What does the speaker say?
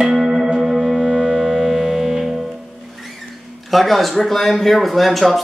Hi guys, Rick Lamb here with Lambchops